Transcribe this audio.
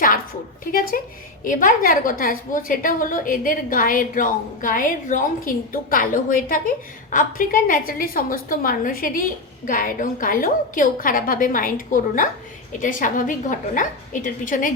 4 foot, ঠিক আছে? এবার যার কথা আসবো সেটা হলো এদের গায়ের রং। গায়ের রং কিন্তু কালো হয়ে থাকে। আফ্রিকার ন্যাচারালি সমস্ত মানুষেরই গায়ের রং কালো, কেউ খারাপভাবে মাইন্ড করো না, এটা স্বাভাবিক ঘটনা। এটার পিছনে